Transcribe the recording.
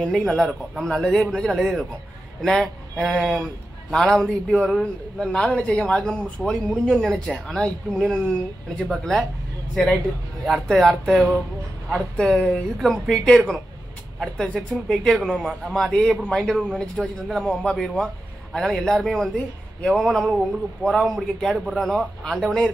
என்றைக்கும் நல்லா இருக்கும். நம்ம நல்லதே நினச்சி நல்லதே இருக்கும். என்ன நானாக வந்து இப்படி வரும் நான் நினச்சேன், என் வாழ்க்கை நம்ம சோழி முடிஞ்சோன்னு நினச்சேன். ஆனால் இப்படி முடியும்னு நினச்சி பார்க்கல. சரி ரைட்டு, அடுத்த அடுத்த அடுத்த இதுக்கு நம்ம போயிட்டே இருக்கணும், அடுத்த செக்ஷனுக்கு போயிட்டே இருக்கணும். நம்ம அதே எப்படி மைண்டர் நினச்சிட்டு வச்சுட்டு இருந்தால் நம்ம வம்பா போயிடுவோம். அதனால் எல்லாருமே வந்து எவன் நம்மளும் உங்களுக்கு போறாம முடிக்க கேடு போடுறானோ ஆண்டவனே.